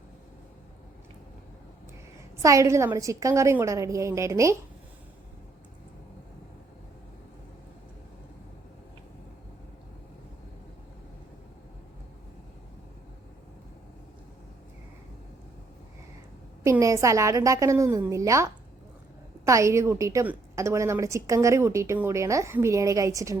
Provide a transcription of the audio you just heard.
സൈഡിൽ നമ്മുടെ ചിക്കൻ കറിയും കൂടെ റെഡി ആയിട്ടുണ്ടായിരുന്നേ. പിന്നെ സലാഡ് ഉണ്ടാക്കാനൊന്നും നിന്നില്ല. തൈര് കൂട്ടിയിട്ടും അതുപോലെ നമ്മുടെ ചിക്കൻ കറി കൂട്ടിയിട്ടും കൂടിയാണ് ബിരിയാണി കഴിച്ചിട്ടുണ്ട്.